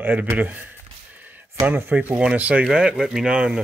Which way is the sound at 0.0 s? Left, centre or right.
Right.